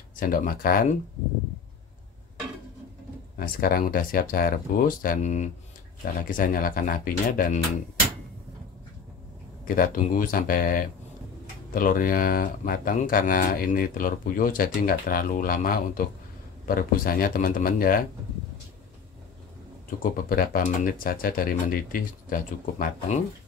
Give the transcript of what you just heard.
sendok makan. Nah, sekarang udah siap saya rebus dan bentar lagi saya nyalakan apinya dan kita tunggu sampai telurnya matang. Karena ini telur puyuh jadi nggak terlalu lama untuk perebusannya teman-teman ya. Cukup beberapa menit saja dari mendidih sudah cukup matang.